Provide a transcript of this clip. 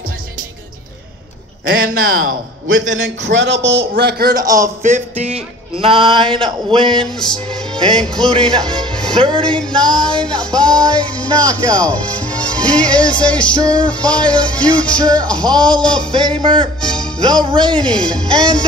And now, with an incredible record of 59 wins, including 39 by knockout, he is a surefire future Hall of Famer, the reigning and